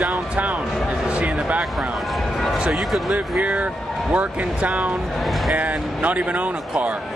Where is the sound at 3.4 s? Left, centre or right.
Right.